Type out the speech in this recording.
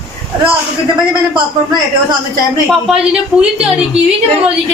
रात को कितने बजे मैंने पॉपकॉर्न बनाए थे और साथ में चाय बनाई थी। पापा जी ने पूरी तैयारी की हुई थी मम्मा जी के।